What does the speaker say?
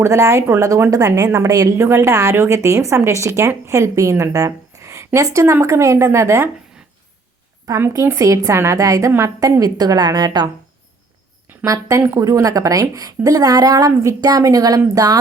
കൂടുതലായിട്ടുള്ളത് കൊണ്ട് തന്നെ നമ്മുടെ എല്ലുകളുടെ ആരോഗ്യത്തെയും സംരക്ഷിക്കാൻ ഹെൽപ്പ് ചെയ്യുന്നുണ്ട്. നെക്സ്റ്റ് നമുക്ക് വേണ്ടുന്നത് പംകിൻ സീഡ്സ് ആണ്. അതായത് മത്തൻ വിത്തുകളാണ് കേട്ടോ. മത്തൻ കുരു എന്നൊക്കെ പറയും. ഇതിൽ ധാരാളം വിറ്റാമിനുകളും